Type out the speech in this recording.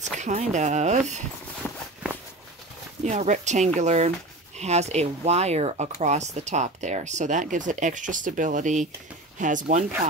It's kind of, you know, rectangular, has a wire across the top there. So that gives it extra stability, has one